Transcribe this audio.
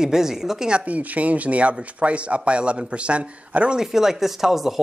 Busy. Looking at the change in the average price up by 11%, I don't really feel like this tells the whole